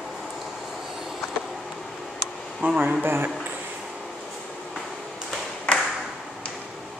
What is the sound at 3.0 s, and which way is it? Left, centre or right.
Speech, right.